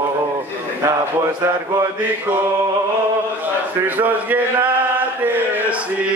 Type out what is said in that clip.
Από σταρχωτικός Χριστός γεννάται.